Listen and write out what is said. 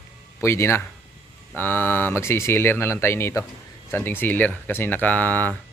Pwede na. Magsi-sealer na lang tayo nito. Sanding sealer kasi naka